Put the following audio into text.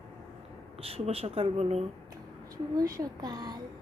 শুভ সকাল বলো। শুভ সকাল।